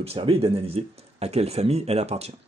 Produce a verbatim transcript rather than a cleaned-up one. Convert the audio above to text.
D'observer et d'analyser à quelle famille elle appartient.